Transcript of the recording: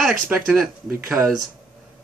Not expecting it because